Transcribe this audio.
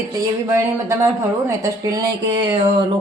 એવી બરણીમાં તમારે ભરવું ને તો સ્ટીલની કે.